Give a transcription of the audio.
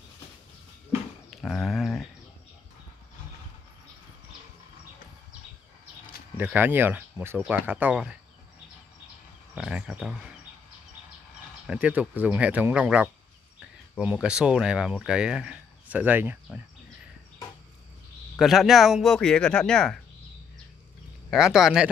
Đấy. Được khá nhiều rồi, một số quả khá to này. Quả này khá to. Vẫn tiếp tục dùng hệ thống ròng rọc của một cái xô này và một cái sợi dây nhé. Cẩn thận nhá, ông vô khỉ cẩn thận nhá. An toàn hệ.